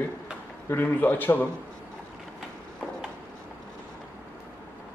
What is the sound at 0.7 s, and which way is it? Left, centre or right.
Speech, left.